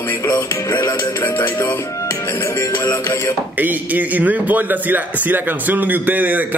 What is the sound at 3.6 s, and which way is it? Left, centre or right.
A man's voice, right.